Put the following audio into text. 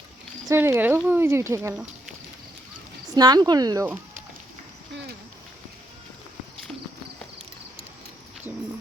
চলে গেল, ওই যে উঠে গেল, স্নান করলো।